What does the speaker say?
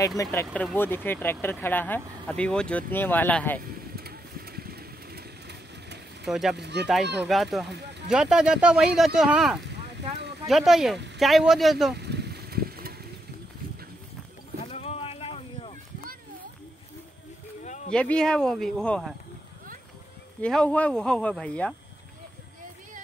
Side में tractor वो दिखे, ट्रैक्टर खड़ा है, अभी वो जोतने वाला है। तो जब जुताई होगा तो हम जोतो जोतो वही जोतो, हाँ जोतो, ये चाहे वो जोतो। ये भी है, वो भी वो है, यह हुआ वो हुआ भैया।